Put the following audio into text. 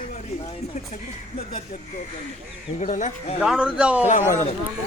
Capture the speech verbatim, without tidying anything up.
इकडं ना. ग्राउंडवर जावं.